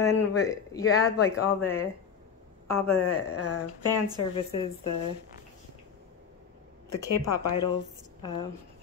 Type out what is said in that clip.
And then you add like all the fan services, the K-pop idols.